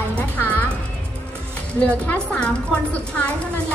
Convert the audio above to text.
นะคะ เหลือแค่ 3 คนสุดท้ายเท่านั้น